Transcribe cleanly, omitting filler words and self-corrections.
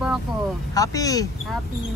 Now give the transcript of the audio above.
Ako. Happy. Happy.